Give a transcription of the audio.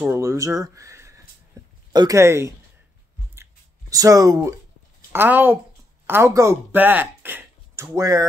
Sore loser. Okay, so I'll go back to where.